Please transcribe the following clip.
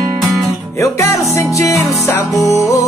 Eu quero sentir o sabor.